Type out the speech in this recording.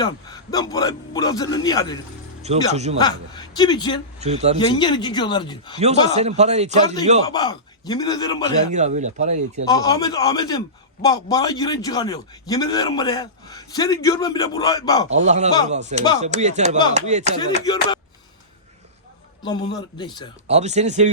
Ben burasını niye arıyorum? Çoluk çocuğum var abi. Kim için? Çocukların için. Yengen için, çocuklar için. Yoksa senin paraya ihtiyacın Kardeş, yok. Bak yemin ederim bana. Cihangir abi öyle paraya ihtiyacı yok. Ahmet'im bak bana giren çıkan yok. Yemin ederim bana ya. Seni görmem bile buraya bak. bak, Allah'ına kurban senin. Bak, İşte bu yeter bana, bu yeter bana. Seni görmem. Lan bunlar neyse. Abi seni seviyorum.